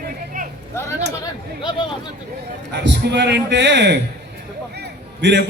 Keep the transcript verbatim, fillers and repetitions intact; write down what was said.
హర్ష్ కుమార్ అంటే మీరు.